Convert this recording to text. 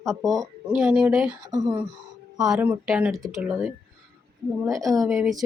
അപ്പോൾ ഞാനിവിടെ 6 മുട്ടയാണ് എടുത്തിട്ടുള്ളത്. നമ്മൾ വേവിച്ച്.